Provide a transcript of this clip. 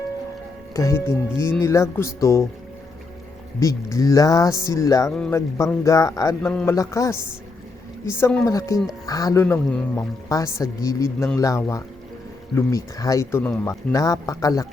Kahit hindi nila gusto, bigla silang nagbanggaan ng malakas. Isang malaking alon ang humampas sa gilid ng lawa. Lumikha ito ng napakalaki.